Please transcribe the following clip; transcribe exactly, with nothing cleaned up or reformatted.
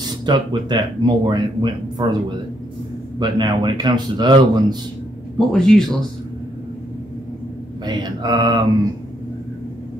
Stuck with that more and went further with it. But now when it comes to the other ones, What was useless? Man, um,